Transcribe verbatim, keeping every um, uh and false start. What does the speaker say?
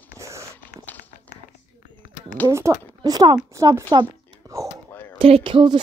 Stop, stop, stop, stop. Did I kill the